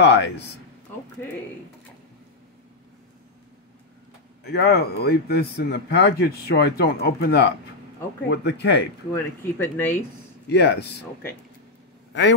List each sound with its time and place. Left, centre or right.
0.0 s speech: left
4.5 s speech: left
9.1 s speech: centre
10.5 s speech: left
12.1 s a man's voice: left